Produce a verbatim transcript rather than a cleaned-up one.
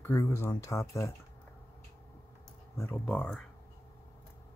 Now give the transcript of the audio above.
Groove is on top of that metal bar.